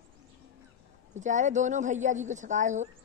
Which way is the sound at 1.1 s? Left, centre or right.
Right.